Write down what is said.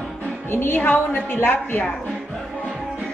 Inihaw na tilapia.